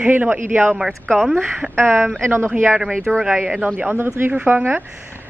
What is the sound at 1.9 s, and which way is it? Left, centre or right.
Speech, centre.